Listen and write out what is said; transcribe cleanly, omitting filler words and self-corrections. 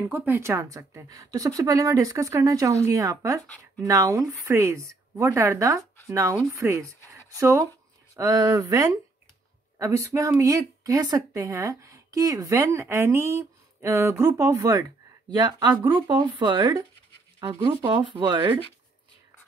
इनको पहचान सकते हैं। तो सबसे पहले मैं डिस्कस करना चाहूंगी यहाँ पर noun phrase. What are the noun phrase? So when, अब इसमें हम ये कह सकते हैं कि when any group of word या a group of word.